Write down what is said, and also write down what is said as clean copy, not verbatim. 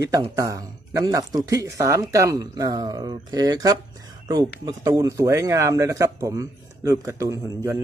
ต่างๆ น้ำหนักสุทธิ 3 กรัมโอเคครับ รูปการ์ตูนสวยงามเลยนะครับผม รูปการ์ตูนหุ่นยนต์